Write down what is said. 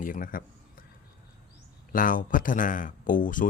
เองนะครับ ลาวพัฒนาปู่